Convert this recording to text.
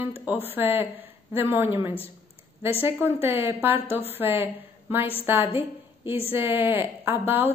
Of the monuments. The second part of my study is about